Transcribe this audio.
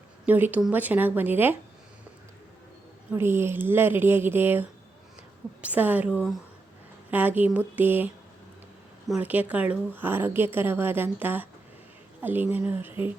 ನೋಡಿ, ತುಂಬ ಚೆನ್ನಾಗಿ ಬಂದಿದೆ. ನೋಡಿ, ಎಲ್ಲ ರೆಡಿಯಾಗಿದೆ. ಉಪ್ಸಾರು, ರಾಗಿ ಮುದ್ದೆ, ಮೊಳಕೆ ಕಾಳು, ಆರೋಗ್ಯಕರವಾದಂಥ. ಅಲ್ಲಿ ನಾನು.